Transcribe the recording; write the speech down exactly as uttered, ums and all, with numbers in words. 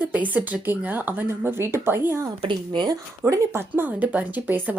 பேசிட்டு இருக்கீங்க, அவன் நம்ம வீட்டு பையன் அப்படின்னு உடனே பத்மா வந்து பறிஞ்சு பேச.